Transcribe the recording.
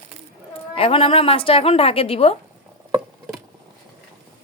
এখন আমরা মাছটা এখন ঢাকে দিব।